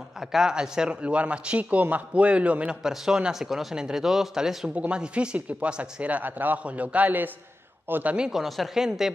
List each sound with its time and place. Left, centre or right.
0.3 s a man's voice: centre
4.7 s speech: centre
8.3 s speech: centre